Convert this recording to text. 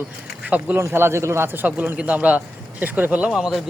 সবগুলো খেলা যেগুলো আছে সবগুলো কিন্তু আমরা শেষ করে ফেললাম। আমাদের।